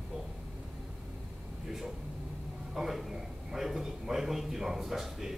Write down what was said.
と、よいしょ。あんまり真横にっていうのは難しくて。